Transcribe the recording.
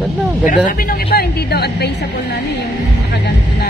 Pero Ganda, ganda. sabi nung iba, hindi daw advisable na ano, yung nakaganto na.